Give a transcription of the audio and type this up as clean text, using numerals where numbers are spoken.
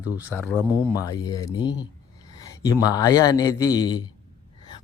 సర్వము మాయే అని. ఈ మాయ అనేది.